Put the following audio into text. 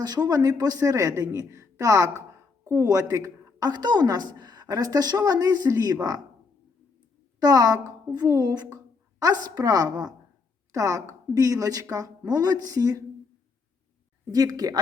Розташований посередині? Так, котик. А хто у нас розташований зліва? Так, вовк. А справа? Так, білочка. Молодці. Дітки, а